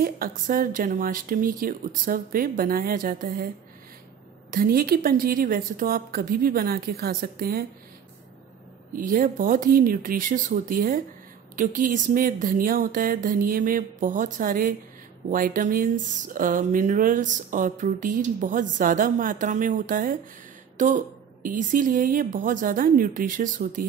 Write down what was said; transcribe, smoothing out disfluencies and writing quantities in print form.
अक्सर जन्माष्टमी के उत्सव पे बनाया जाता है। धनिए की पंजीरी वैसे तो आप कभी भी बना के खा सकते हैं। यह बहुत ही न्यूट्रिशियस होती है क्योंकि इसमें धनिया होता है। धनिए में बहुत सारे विटामिन्स, मिनरल्स और प्रोटीन बहुत ज़्यादा मात्रा में होता है, तो इसीलिए ये बहुत ज़्यादा न्यूट्रिशियस होती है।